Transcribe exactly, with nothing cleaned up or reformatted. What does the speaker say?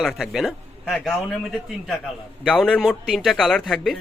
Colour থাকবে না? হ্যাঁ, গাউনের মধ্যে তিনটা কালার। গাউনের মোট তিনটা কালার থাকবে।